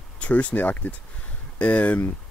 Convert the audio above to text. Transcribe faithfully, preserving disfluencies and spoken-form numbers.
Tøsneagtigt. Øhm,